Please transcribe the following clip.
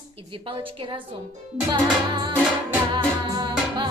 І дві палички разом. Барабан.